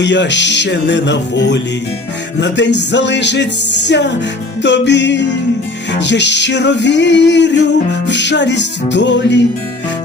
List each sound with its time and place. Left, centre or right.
0.0 s music: left